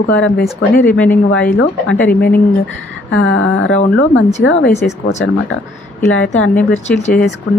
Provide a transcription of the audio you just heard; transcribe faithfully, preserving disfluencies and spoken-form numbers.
కారం వేసుకొని రిమైనింగ్ వాయిలో అంటే రిమైనింగ్ రౌండ్లో మంచిగా వేసేసుకోవచ్చు అనమాట. ఇలా అయితే అన్ని మిర్చీలు చేసేసుకున్న.